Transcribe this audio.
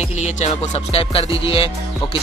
के लिए चैनल को सब्सक्राइब कर दीजिए और।